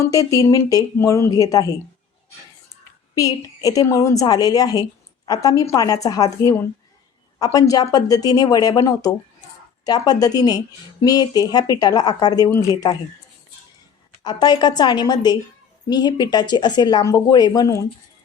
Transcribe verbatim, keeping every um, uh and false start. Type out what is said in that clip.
ते तीन मिनिटे मळून घेत आहे. पीठ येथे मळून झालेले आहे. आता मी पाण्याचा हात घेऊन आपण ज्या पद्धतीने वड्या बनवतो त्या पद्धतीने मी येथे ह्या पिठाला आकार देऊन घेत आहे. आता एका चाळणीमध्ये मी हे पिठाचे असे लांब गोळे बनवून.